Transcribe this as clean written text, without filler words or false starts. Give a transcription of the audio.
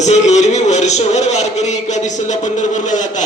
जसे एरवी वर्षभर वारकरी एकादशीला पंढरपूरला जातात.